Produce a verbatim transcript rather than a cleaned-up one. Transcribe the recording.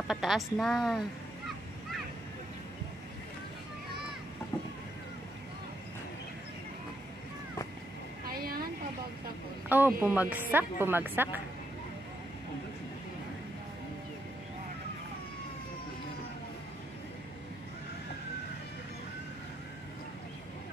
Pataas na. Ayan, pabagsak ulit. Oh, bumagsak, bumagsak.